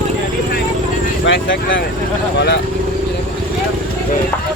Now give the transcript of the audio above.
ไปแซกนั่งพอแล้ว เออ